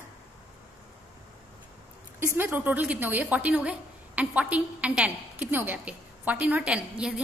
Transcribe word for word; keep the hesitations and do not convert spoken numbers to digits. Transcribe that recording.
इसमें टोटल कितने हो गए? फोर्टीन हो गए, and fourteen and ten कितने हो गए आपके? फोर्टीन और टेन, ये।